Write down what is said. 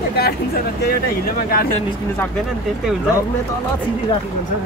गाडिन्छ र त्यो एउटा हिलोमा गाडेर निस्किन सक्दैन नि, त्यस्तै हुन्छ। लग्ने तल छिरिराखेको हुन्छ।